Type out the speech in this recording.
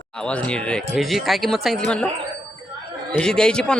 आवाज नीट रे. ह्याची काय किंमत सांगितली म्हणलं? ह्याची द्यायची पण.